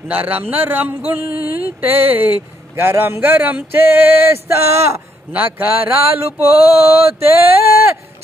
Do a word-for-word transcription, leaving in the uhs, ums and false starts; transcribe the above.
నరం నరం గుంటే గరం గరం చేస్తా, నకరాలు పోతే.